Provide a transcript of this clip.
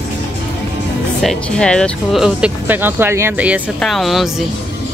R$ 7, acho que eu vou ter que pegar uma toalhinha e essa tá 11.